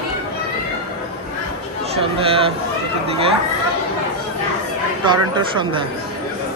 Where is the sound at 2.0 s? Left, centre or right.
Centre.